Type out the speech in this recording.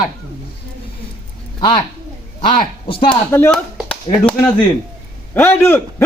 আয় আয় উস্তাদ, এটা ঢুকে না দিন। এই ঢুক।